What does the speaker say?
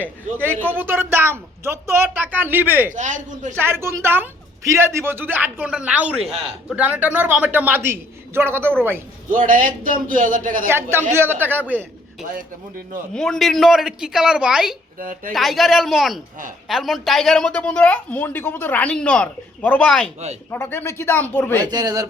এই কবুতরের দাম যত টাকা নিবে চার গুণ বেশি। চার গুণ দাম ফিরে দিব যদি 8 ঘন্টা না উড়ে। হ্যাঁ। তো ডানেরটা নর, বামেরটা মাদি। জোড়া কত বড় ভাই? জোড়াটা একদম 2000 টাকা থাকবে। একদম 2000 টাকা থাকবে। ভাই, একটা মুন্ডির নর। মন্ডির নর, এটা কি কালার ভাই? এটা tiger. Tiger almond. হ্যাঁ। অ্যালমন্ড টাইগারের মধ্যে বন্ধুরা মন্ডি কবুতর রানিং নর। বড় ভাই, ভাই। নটা কেমনে কি দাম পড়বে? ভাই, 4000।